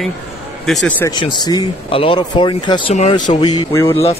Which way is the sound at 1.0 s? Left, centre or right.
Centre.